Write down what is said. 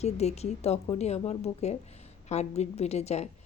দেখি তখনই আমার বুকের হার্টবিট বেড়ে যায়।